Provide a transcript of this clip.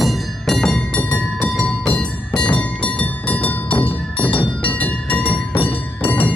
(no speech)